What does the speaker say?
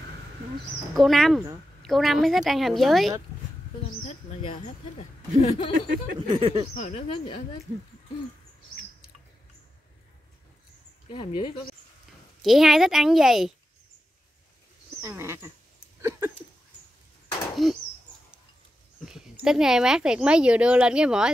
Cô Năm mới thích ăn hàm dưới. Cô Năm thích mà giờ hết thích rồi. Hồi nó thích giờ hết thích. Cái hàm dưới có. Chị hai thích ăn gì? Ăn mạt à. Tính ngày mát thiệt, mới vừa đưa lên cái mỏ.